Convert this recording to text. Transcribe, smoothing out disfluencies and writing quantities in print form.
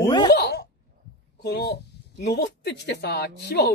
この、登ってきてさ、牙を。